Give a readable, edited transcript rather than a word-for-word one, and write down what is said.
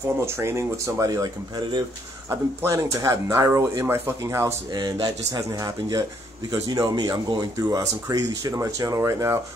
Formal training with somebody like competitive. I've been planning to have Nairo in my fucking house, and that just hasn't happened yet because you know me, I'm going through some crazy shit on my channel right now.